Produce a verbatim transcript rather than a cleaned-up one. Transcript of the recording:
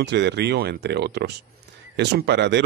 Nutria de río, entre otros. Es un paradero.